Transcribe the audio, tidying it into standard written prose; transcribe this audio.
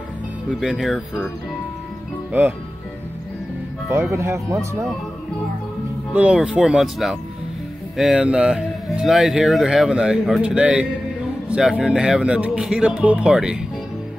We've been here for 5.5 months now? A little over 4 months now. And tonight here they're having a, or today, this afternoon, they're having a tequila pool party.